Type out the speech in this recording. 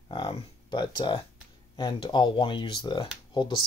And I'll want to use the hold the